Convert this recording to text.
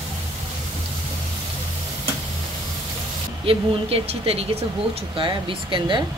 ये भून के अच्छी तरीके से हो चुका है। अब इसके अंदर।